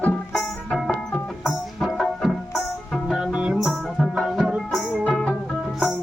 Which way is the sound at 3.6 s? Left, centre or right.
Centre.